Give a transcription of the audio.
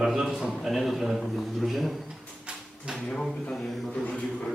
Bardzo. Czy są pytania do trenerów drużyn? Ja mam pytanie, Mateusz Radziłko.